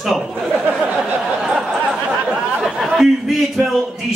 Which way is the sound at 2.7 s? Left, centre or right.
Centre.